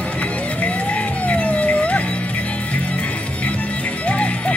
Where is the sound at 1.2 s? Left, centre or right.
Left.